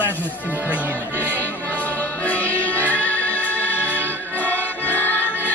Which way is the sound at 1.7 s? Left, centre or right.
Left.